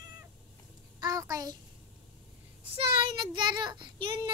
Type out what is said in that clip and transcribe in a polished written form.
Okay. So, naglaro, yun.